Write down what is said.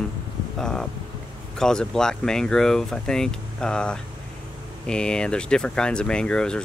Calls it black mangrove, I think. And there's different kinds of mangroves. There's